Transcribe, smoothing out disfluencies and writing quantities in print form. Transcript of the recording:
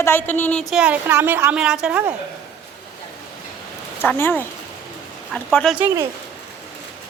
দায়িত্ব নিয়ে নিয়েছে। আর এখানে আমের আচার হবে, চাটনি হবে, আর পটল চিংড়ি।